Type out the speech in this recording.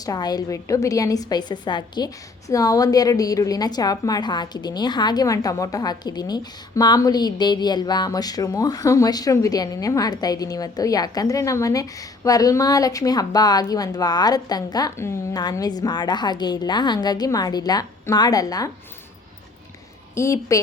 Oil ಬಿಟ್ಟು biryani spices ಹಾಕಿ ಒಂದೆರಡು ಈರುಳ್ಳಿನ ಚಾಪ್ ಮಾಡಿ ಹಾಕಿದ್ದೀನಿ. ಹಾಗೆ ಒಂದು ಟೊಮೊಟೊ ಹಾಕಿದ್ದೀನಿ. ಮಾಮೂಲಿ ಇದ್ದೇ ಇದೆಯಲ್ವಾ ಮಶ್ರೂಮು, ಮಶ್ರೂಮ್ ಬಿರಿಯಾನಿನೇ ಮಾಡ್ತಾಯಿದ್ದೀನಿ ಇವತ್ತು. ಯಾಕಂದರೆ ನಮ್ಮನೆ ವರಮಹಾಲಕ್ಷ್ಮಿ ಹಬ್ಬ ಆಗಿ ಒಂದು ವಾರದ ತನಕ ನಾನ್ ವೆಜ್ ಮಾಡೋ ಹಾಗೆ ಇಲ್ಲ, ಹಾಗಾಗಿ ಮಾಡಲ್ಲ. ಈ.